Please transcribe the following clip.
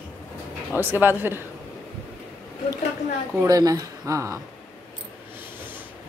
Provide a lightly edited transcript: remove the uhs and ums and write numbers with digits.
और उसके बाद फिर कूड़े में। हाँ।